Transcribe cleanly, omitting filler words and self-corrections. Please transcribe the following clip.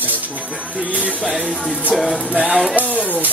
แต่นี้ไม่มีเธอแล้วโอ้